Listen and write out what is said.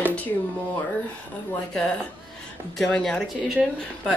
Into more of like a going out occasion, but